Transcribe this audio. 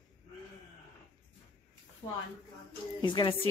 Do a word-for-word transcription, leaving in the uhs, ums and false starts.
Flan. He's gonna see.